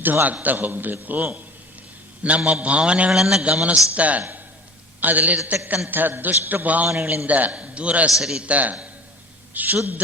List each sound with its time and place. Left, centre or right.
0.0 s a man's voice: right; by 3.4 s centre
3.4 s a man's voice: right
8.1 s a man's voice: centre
8.4 s a man's voice: right